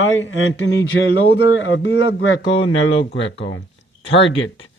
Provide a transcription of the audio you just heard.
Anthony J. Lowther, Avila Greco, Nello Greco. Target.